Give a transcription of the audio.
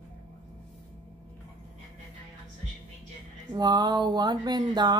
Wow, what went?